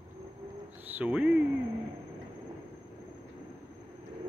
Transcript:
Sweet.